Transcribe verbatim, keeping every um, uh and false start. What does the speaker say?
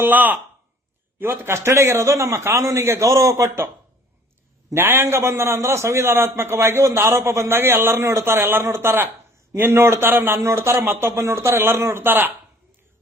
ಅಲ್ಲ. ಇವತ್ತು ಕಸ್ಟಡಿಗಿರೋದು ನಮ್ಮ ಕಾನೂನಿಗೆ ಗೌರವ ಕೊಟ್ಟು. ನ್ಯಾಯಾಂಗ ಬಂಧನ ಅಂದ್ರೆ ಸಂವಿಧಾನಾತ್ಮಕವಾಗಿ ಒಂದು ಆರೋಪ ಬಂದಾಗ ಎಲ್ಲರನ್ನೂ ಇಡ್ತಾರೆ, ಎಲ್ಲರನ್ನೂ ಇಡ್ತಾರ. ನಿನ್ ನೋಡ್ತಾರ, ನನ್ನ ನೋಡ್ತಾರ, ಮತ್ತೊಬ್ಬ ನೋಡ್ತಾರ, ಎಲ್ಲರನ್ನೂ ನೋಡ್ತಾರ.